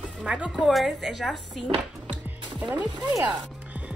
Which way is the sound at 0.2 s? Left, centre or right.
Centre.